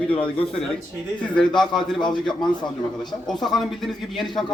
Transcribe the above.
Videolarda göstererek sizlere daha kaliteli bir avcılık yapmanızı sağlıyorum arkadaşlar. Osaka'nın bildiğiniz gibi yeni çıkan